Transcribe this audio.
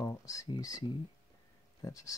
LCC. That's a